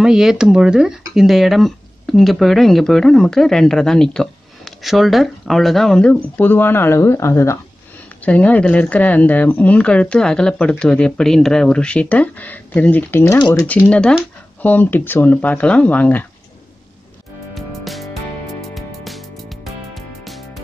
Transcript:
நம்ம ஏற்றும் பொழுது இந்த இடம் இங்கே போயிடும், இங்கே போயிடும், நமக்கு 2.5 தான் நிற்கும். ஷோல்டர் அவ்வளோதான், வந்து பொதுவான அளவு அதுதான். சரிங்களா? இதில் இருக்கிற அந்த முன்கழுத்து அகலப்படுத்துவது எப்படின்ற ஒரு விஷயத்த தெரிஞ்சுக்கிட்டிங்களா? ஒரு சின்னதாக ஹோம் டிப்ஸ் ஒன்று பார்க்கலாம் வாங்க.